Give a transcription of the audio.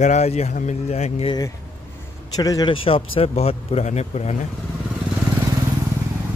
Garage यहाँ मिल जाएंगे, छोटे छोटे शॉप्स है, बहुत पुराने पुराने।